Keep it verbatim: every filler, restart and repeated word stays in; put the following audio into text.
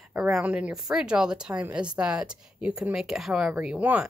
around in your fridge all the time is that you can make it however you want.